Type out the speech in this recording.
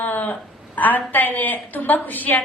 ಆಗ್ತಾ ಇದೆ, ತುಂಬಾ ಖುಷಿ.